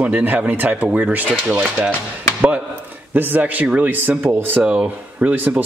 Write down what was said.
One didn't have any type of weird restrictor like that, but this is actually really simple. So really simple.